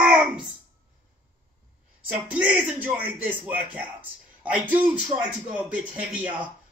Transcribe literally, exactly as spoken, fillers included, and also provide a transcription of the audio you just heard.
Arms! So please enjoy this workout. I do try to go a bit heavier.